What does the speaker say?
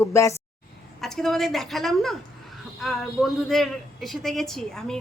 ব্যাস। আজকে তোমাদের দেখালাম না, আর বন্ধুদের এসেতে গেছি আমি।